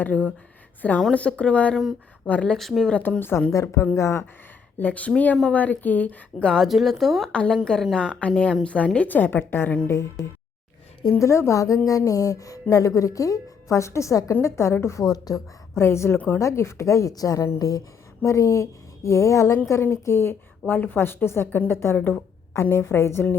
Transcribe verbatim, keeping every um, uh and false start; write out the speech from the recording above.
శ్రావణ శుక్రవారం వరలక్ష్మి వ్రతం సందర్భంగా లక్ష్మీ అమ్మవారికి గాజులతో అలంకరణ అనే అంశాన్ని చేపట్టారండి. ఇందులో భాగంగానే నలుగురికి first, second, third, fourth ప్రైజులు కూడా గిఫ్ట్గా ఇచ్చారండి. మరి ఏ అలంకరణకి వాళ్ళు first, second, third అనే ప్రైజుల్ని.